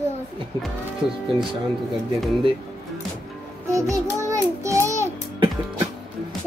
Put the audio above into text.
उस पर निशान तो कर दिया गंदे।